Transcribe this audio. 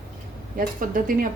याच पद्धतीने.